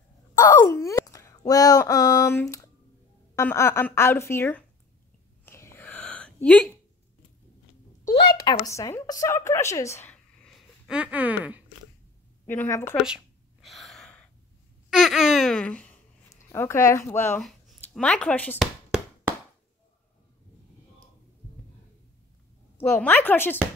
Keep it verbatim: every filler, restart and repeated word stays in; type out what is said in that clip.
Oh no! Well, um, I'm uh, I'm out of here. Yeet. Like I was saying, what's our crushes? Mm-mm. You don't have a crush? Mm-mm. Okay, well, my crush is... Well, my crush is...